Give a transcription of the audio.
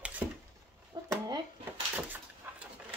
What the heck?